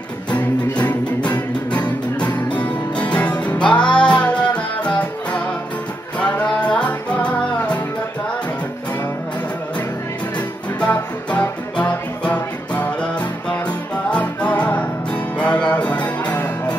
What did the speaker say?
(no speech)